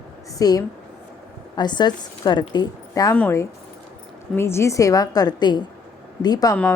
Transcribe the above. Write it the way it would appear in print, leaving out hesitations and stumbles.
Same असंच करते. त्यामुळे मी जी सेवा करते दीप.